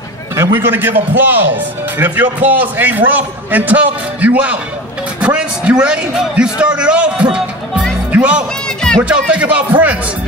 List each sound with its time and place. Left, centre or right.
0.6 s a man's voice: right
8.6 s run: centre
9.3 s speech: centre